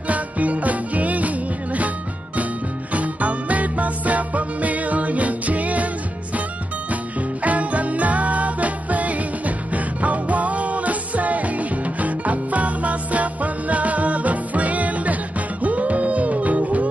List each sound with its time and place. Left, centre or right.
0.1 s music: right
2.9 s music: right
6.9 s music: right